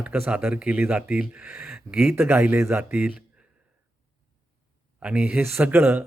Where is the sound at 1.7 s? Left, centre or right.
Centre.